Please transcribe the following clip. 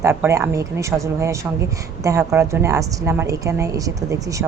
তারপরে আমি এখানে সজল ভাইয়ের সঙ্গে দেখা করার জন্য আসছিলাম। আর এখানে এসে তো দেখছি।